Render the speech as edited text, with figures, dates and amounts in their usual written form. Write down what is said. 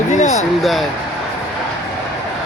Seal দেয়।